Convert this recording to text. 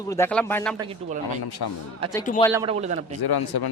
দেখালাম। ভাইয়ের নামটা কি একটু বলেন? আমার নাম শামীম। আচ্ছা, একটু মোবাইল নাম্বারটা বলে দেন আপনি। 017।